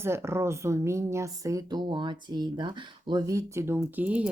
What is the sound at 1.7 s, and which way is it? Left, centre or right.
Speech, right.